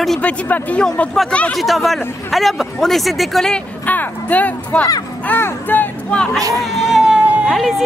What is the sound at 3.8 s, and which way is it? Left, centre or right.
Speech, left.